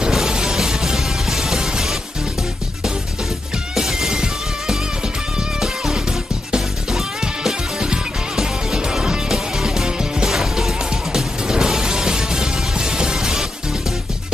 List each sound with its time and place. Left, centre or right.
0.1 s music: centre
3.7 s music: centre
6.5 s music: centre